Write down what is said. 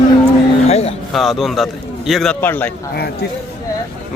आहे का? हा, दोन दात आहे. एक दात पाडलाय. हा, ठीक.